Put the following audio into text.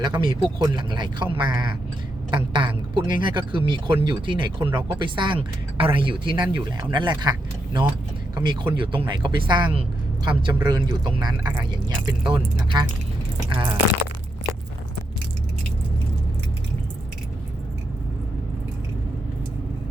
แล้วก็มีผู้คนหลั่งไหลเข้ามา ต่างๆ พูดง่ายๆ ก็คือมีคนอยู่ที่ไหนคนเราก็ไปสร้างอะไรอยู่ที่นั่นอยู่แล้วนั่นแหละค่ะเนาะก็มีคนอยู่ตรงไหนก็ไปสร้างความจำเริญอยู่ตรงนั้นอะไรอย่างเงี้ยเป็นต้นนะคะ